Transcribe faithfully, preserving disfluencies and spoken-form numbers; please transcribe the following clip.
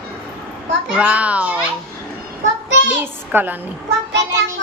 વાવ, dish કલરની.